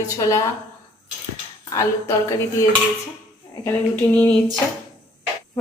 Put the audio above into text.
ছোলা আলুর তরকারি দিয়ে দিয়েছে, এখানে রুটি নিয়ে নিচ্ছে।